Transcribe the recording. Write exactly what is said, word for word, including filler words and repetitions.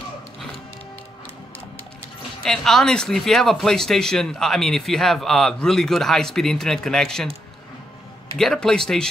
And honestly, if you have a PlayStation, I mean, if you have a really good high-speed internet connection, get a PlayStation.